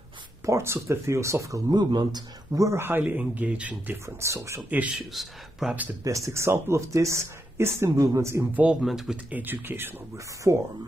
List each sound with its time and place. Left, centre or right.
0.5 s speech: right
1.7 s speech: right
2.5 s speech: right
2.8 s speech: right
3.8 s speech: right
4.2 s speech: right
4.6 s speech: centre
5.1 s speech: centre
6.0 s speech: right
8.8 s speech: centre
9.1 s speech: right
10.1 s speech: right